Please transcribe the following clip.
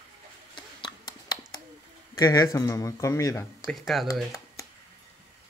¿Qué es eso, mi amor? Comida. Pescado es.